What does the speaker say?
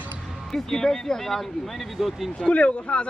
किसकी बेइज्जती है खान की? मैंने भी 2-3 खुले होगा। हाँ।